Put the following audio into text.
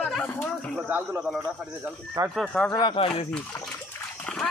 জাল তুলো, তাহলে ওটা ফাটিয়ে জাল তুলো। কাজ তো খাওয়া খাই দেখি।